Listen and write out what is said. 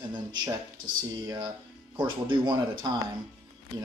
And then check to see, of course we'll do one at a time.